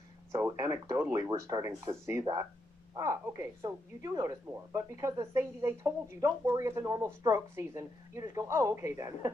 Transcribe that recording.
So anecdotally, we're starting to see that. Ah, okay, so you do notice more, but because they told you, don't worry, it's a normal stroke season, you just go, oh, okay then.